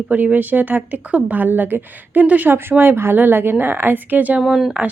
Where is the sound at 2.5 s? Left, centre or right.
Right.